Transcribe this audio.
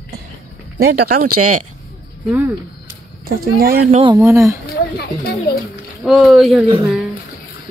Nè đọc cái một trẻ. Ừ. Cho chị nhớ nó mà nè. Ôi giờ đi mà.